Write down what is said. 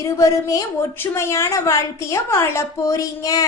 இருவருமே ஒற்றுமையான வாழ்க்கைய வாழ போறீங்க.